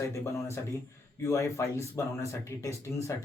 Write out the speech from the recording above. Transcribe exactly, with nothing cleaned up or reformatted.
आहे ते बनवण्यासाठी, you I files बनवण्यासाठी, टेस्टिंगसाठी.